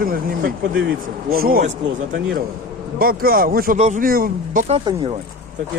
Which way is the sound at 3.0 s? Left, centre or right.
Right.